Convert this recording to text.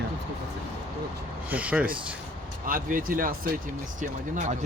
Тут сколько цилиндров? Шесть. А двигателя с этим и с тем одинаково?